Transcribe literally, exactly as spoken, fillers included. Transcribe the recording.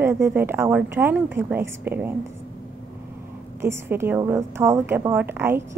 Elevate our dining table experience. This video will talk about IKEA.